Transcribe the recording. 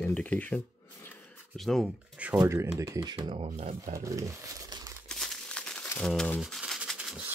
Indication. There's no charger indication on that battery.